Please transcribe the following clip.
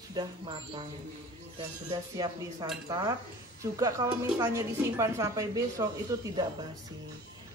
Sudah matang dan sudah siap disantap. Juga kalau misalnya disimpan sampai besok itu tidak basi.